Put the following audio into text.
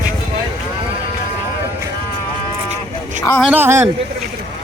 আহেন আহেন।